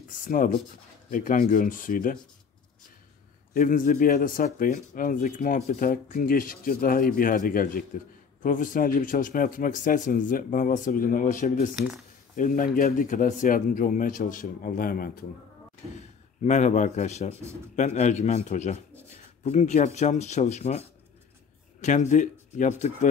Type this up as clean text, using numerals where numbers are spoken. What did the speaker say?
Çıktısını alıp ekran görüntüsüyle evinizde bir yerde saklayın. Aranızdaki muhabbet gün geçtikçe daha iyi bir hale gelecektir. Profesyonelce bir çalışma yaptırmak isterseniz de bana WhatsApp üzerinden ulaşabilirsiniz. Elimden geldiği kadar size yardımcı olmaya çalışırım. Allah'a emanet olun. Merhaba arkadaşlar. Ben Ercüment Hoca. Bugünkü yapacağımız çalışma kendi yaptıkları